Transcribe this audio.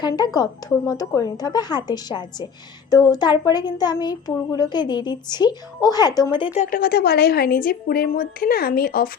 এখানটা গর্তর মতো করে নিতে হবে হাতের সাহায্যে। তো তারপরে কিন্তু আমি এই পুরগুলোকে দিয়ে দিচ্ছি। ও হ্যাঁ, তোমাদের তো একটা কথা বলাই হয়নি যে পুরের মধ্যে না আমি অফ